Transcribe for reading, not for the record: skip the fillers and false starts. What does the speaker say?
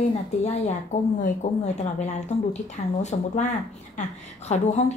นาติยาอย่าก้มเงยก้มเงยตลอดเวลาต้องดูทิศทางโน้ตสมมุติว่าอ่ะขอดูห้อง